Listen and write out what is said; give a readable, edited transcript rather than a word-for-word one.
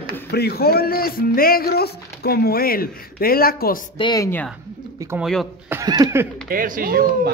Frijoles negros como él, de la costeña. Y como yo.